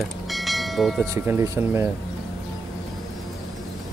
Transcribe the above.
बहुत अच्छी कंडीशन में है।